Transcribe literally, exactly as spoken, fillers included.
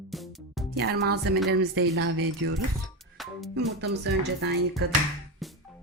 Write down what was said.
Diğer malzemelerimizi de ilave ediyoruz. Yumurtamızı önceden yıkadık.